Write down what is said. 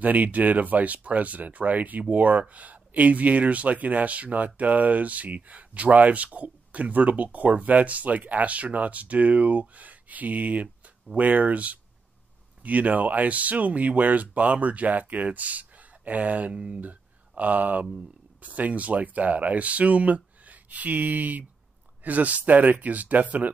than he did a vice president, right? He wore aviators like an astronaut does. He drives convertible Corvettes like astronauts do. He wears, I assume he wears bomber jackets and things like that. I assume his aesthetic is definitely